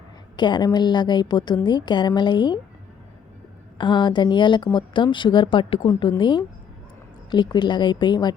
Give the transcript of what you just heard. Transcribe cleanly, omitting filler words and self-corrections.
Caramel లాగా అయిపోతుంది. Caramel అయ్యి ఆ ధనియాలకు మొత్తం షుగర్ పట్టుకుంటుంది, లిక్విడ్ లాగా అయిపోయి. వాటి.